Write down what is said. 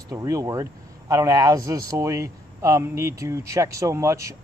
The real word. I don't necessarily need to check so much.